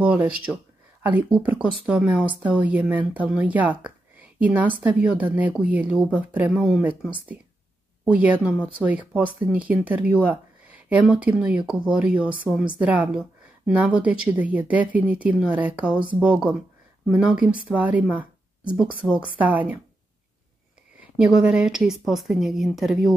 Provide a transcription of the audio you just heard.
Bolešću, ali uprkos tome ostao je mentalno jak i nastavio da neguje ljubav prema umetnosti. U jednom od svojih poslednjih intervjua emotivno je govorio o svom zdravlju, navodeći da je definitivno rekao zbogom mnogim stvarima zbog svog stanja. Njegove reči iz posljednjeg intervjua.